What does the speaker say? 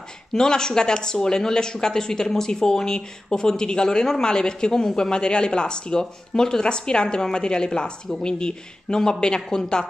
Non asciugate al sole, non le asciugate sui termosifoni o fonti di calore normale, perché comunque è materiale plastico, molto traspirante ma materiale plastico, quindi non va bene a contatto.